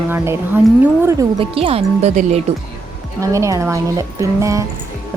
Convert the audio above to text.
വാങ്ങാണ്ടായിരുന്നു. 500 രൂപയ്ക്ക് 50 ലഡു അങ്ങനെയാണ് വാങ്ങിയത്. പിന്നെ.